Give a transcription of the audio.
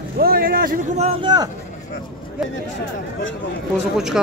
Qo'zi qo'chqor.